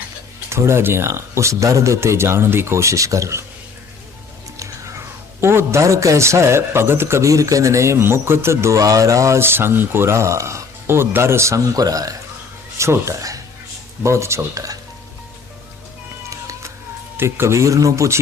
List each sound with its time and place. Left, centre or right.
0.5 s a man's voice: right
4.5 s a man's voice: right
12.7 s a man's voice: right
16.3 s cat: right
17.2 s a man's voice: right